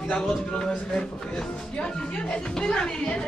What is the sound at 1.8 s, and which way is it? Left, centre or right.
Speech, left.